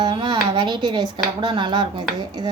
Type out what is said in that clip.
Variety ரைஸ்க்கெல்லாம் கூட நல்லாயிருக்கும் இது.